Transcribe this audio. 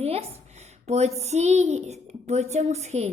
по цьому схилі.